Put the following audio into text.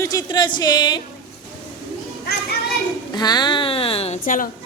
ચિત્ર છે? હા, ચાલો.